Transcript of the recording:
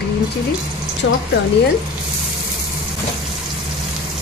Green chili, chopped onion.